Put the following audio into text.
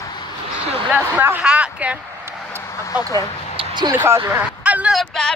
She bless my heart. Okay. Too many cars around. I love that.